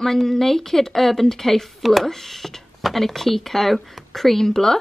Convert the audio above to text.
My Naked Urban Decay Flushed and a Kiko cream blush.